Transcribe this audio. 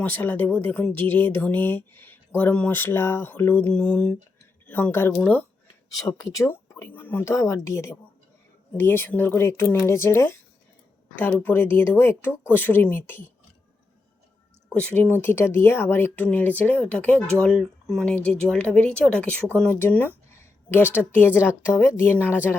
মশলা দেবো। দেখুন, জিরে, ধনে, গরম মশলা, হলুদ, নুন, লঙ্কার গুঁড়ো সব কিছু পরিমাণ মতো আবার দিয়ে দেবো। দিয়ে সুন্দর করে একটু নেড়ে চেড়ে তার উপরে দিয়ে দেবো একটু কসুরি মেথি। কসুরি মেথিটা দিয়ে আবার একটু নেড়ে চেড়ে ওটাকে জল, মানে যে জলটা বেরিয়েছে ওটাকে শুকোনোর জন্য গ্যাসটা তেজ রাখতে হবে, দিয়ে নাড়াচাড়া।